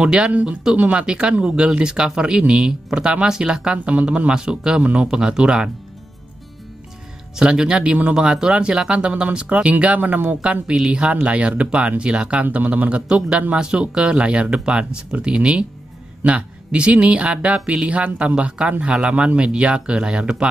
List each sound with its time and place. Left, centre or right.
0.0 s speech: centre
3.7 s speech: right
7.3 s speech: centre